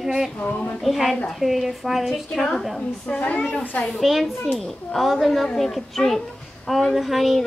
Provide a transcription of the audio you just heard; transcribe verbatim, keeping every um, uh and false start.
Heard they had heard their father's talk about. ไม่ต้องใส่ลูก Fancy all the milk they could drink, all the honey.